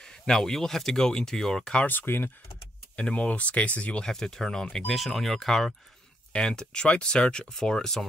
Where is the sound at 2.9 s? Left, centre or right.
Left.